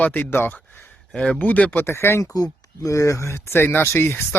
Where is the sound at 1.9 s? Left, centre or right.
Left.